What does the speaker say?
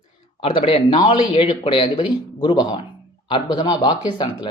அடுத்தபடியாக 4, 7 கூடிய அதிபதி குரு பகவான் அற்புதமாக பாக்கியஸ்தானத்தில்.